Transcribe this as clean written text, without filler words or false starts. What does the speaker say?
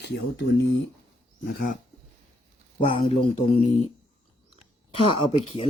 ขียวตัวนี้ นะครับ วางลงตรงนี้ ถ้าเอาไปเขียน